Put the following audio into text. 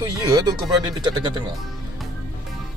Tu ya tu kau berada dekat tengah-tengah.